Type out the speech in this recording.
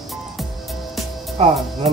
Ah.